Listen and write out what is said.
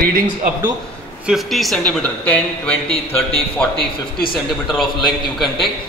Readings up to 50 centimeter, 10, 20, 30, 40, 50 centimeter of length you can take.